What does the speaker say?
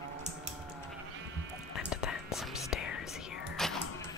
And then some stairs here.